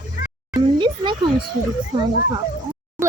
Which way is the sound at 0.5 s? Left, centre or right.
Centre.